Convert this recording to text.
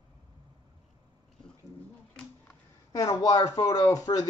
And a wire photo for